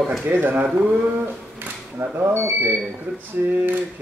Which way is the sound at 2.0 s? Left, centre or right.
Right.